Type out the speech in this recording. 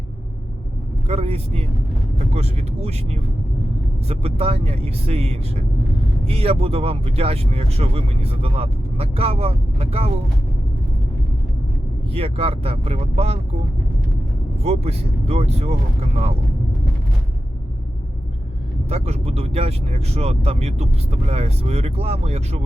Корисні, також від учнів, запитання і все інше. І я буду вам вдячний, якщо ви мені задонатите на каву. Є карта Приватбанку в описі до цього каналу. Також буду вдячний, якщо там YouTube вставляє свою рекламу, якщо ви